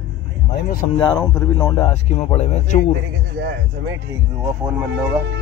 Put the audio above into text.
भाई मैं समझा रहा हूँ फिर भी लौंडे आशिकी में पड़े हुए हैं, चूर। तरीके से जाए समय ठीक भी हुआ, फोन बंद होगा।